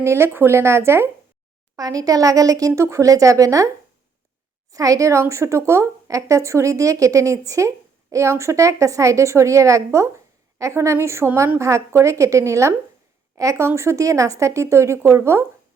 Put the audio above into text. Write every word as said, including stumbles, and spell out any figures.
নিলে খুলে না যায়। পানিটা লাগালে কিন্তু খুলে যাবে না। সাইডের অংশটুকু একটা ছুরি দিয়ে কেটে নিচ্ছি। এই অংশটা একটা সাইডে সরিয়ে রাখবো। এখন আমি সমান ভাগ করে কেটে নিলাম। এক অংশ দিয়ে নাস্তাটি তৈরি করব।